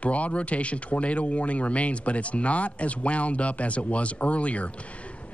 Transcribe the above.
Broad rotation tornado warning remains, but it's not as wound up as it was earlier.